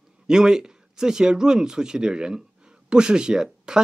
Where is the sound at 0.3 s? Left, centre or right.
Centre.